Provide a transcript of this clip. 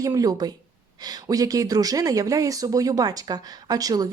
Їм любий, у якій дружина являє собою батька, а чоловік.